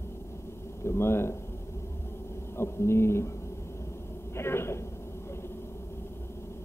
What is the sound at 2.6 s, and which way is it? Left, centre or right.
Speech, left.